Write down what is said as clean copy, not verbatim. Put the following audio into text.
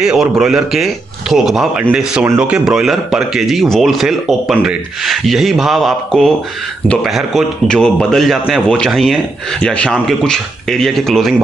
और ब्रॉयलर के थोक भाव, अंडे 100 अंडों के ब्रॉयलर पर KG wholesale open rate. यही भाव आपको दोपहर को जो बदल जाते हैं वो चाहिए, या शाम के कुछ एरिया के क्लोजिंग।